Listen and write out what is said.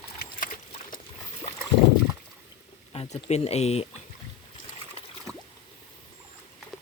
อาจจะเป็นไอ